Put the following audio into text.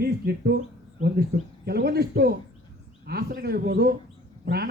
ಮೀಸಲಿಟ್ಟು ಕೆಲವೊಂದಿಷ್ಟು ಆಸನಗಳಿರ್ಬೋದು, ಪ್ರಾಣ.